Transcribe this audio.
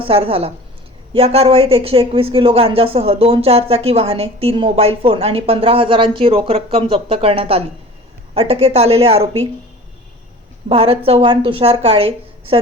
पसार झाला. या कारवाईत 121 किलो गांजासह दोन चारचाकी वाहने, तीन मोबाईल फोन आणि 15 हजारांची रोख रक्कम जप्त करण्यात आली. अटकेत आलेले आरोपी: भारत चव्हाण, तुषार काळे.